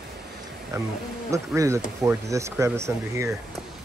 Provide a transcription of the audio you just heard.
I'm really looking forward to this crevice under here.